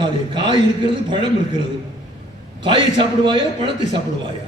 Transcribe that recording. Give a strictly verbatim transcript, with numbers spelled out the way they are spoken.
காய் இருக்கிறது, பழம் இருக்கிறது. காயை சாப்பிடுவாயா, பழத்தை சாப்பிடுவாயா?